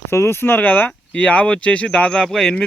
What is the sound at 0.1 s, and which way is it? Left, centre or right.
Speech, left.